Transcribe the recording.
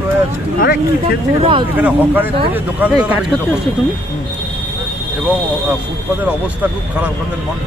হয়ে আছে। এখানে হকারের থেকে দোকানদার কাজ করতে এসছো তুমি? এবং ফুটপাতের অবস্থা খুব খারাপ। ওখানে।